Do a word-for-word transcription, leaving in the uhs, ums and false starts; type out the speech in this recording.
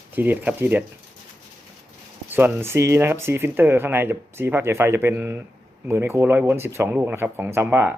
ทีเด็ดครับทีเด็ด ส่วน C นะครับ C filter ข้างในจะ C ภาคจ่ายไฟจะเป็นหมื่นไมโครร้อยโวลต์สิบสอง ลูกนะครับของซัมว่า